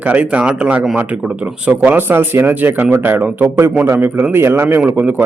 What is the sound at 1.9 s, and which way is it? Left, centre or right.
Speech, right.